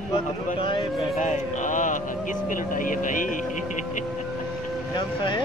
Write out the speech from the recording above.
मोहब्बत लुटाए बैठा है। किस पे लुटाई है भाई? जाम साहेब।